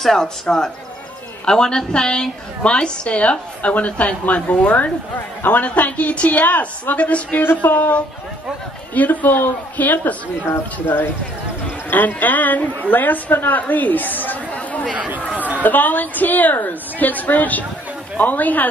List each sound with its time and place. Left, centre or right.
0.0 s a woman's voice: centre; by 7.3 s left
7.4 s a woman's voice: left
10.4 s speech: left
11.9 s a woman's voice: left
15.3 s chatter: right
15.6 s a woman's voice: left